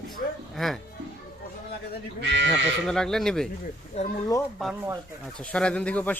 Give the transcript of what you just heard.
হ্যাঁ হ্যাঁ, পছন্দ লাগলে নেবে। এর মূল্য 52,000 টাকা। আচ্ছা, সরাই দিন দেখি ওপাশে।